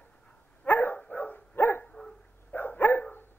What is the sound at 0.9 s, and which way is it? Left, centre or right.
Dog, left.